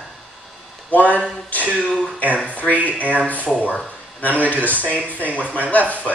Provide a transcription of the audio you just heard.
1, 2, and 3, and 4. And then I'm going to do the same thing with my left foot.